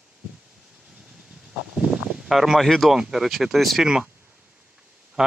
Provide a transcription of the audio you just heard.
Армагеддон, короче, это из фильма.